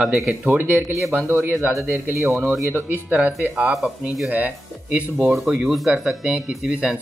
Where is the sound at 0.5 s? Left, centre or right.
Right.